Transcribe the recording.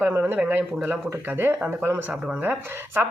குழம்புல வந்து வெங்காயம் பூண்டெல்லாம் போட்டிருக்காது, அந்த குழம்பு சாப்பிடுவாங்க.